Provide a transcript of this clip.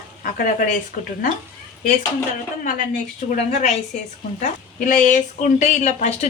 అక్కడక్కడ వేసుకుంటున్నా. వేసుకున్న తర్వాత మళ్ళీ నెక్స్ట్ కూడా రైస్ వేసుకుంటా. ఇలా వేసుకుంటే ఇలా ఫస్ట్.